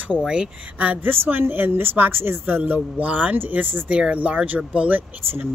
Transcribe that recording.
Toy. This one in this box is the LeWand. This is their larger bullet. It's an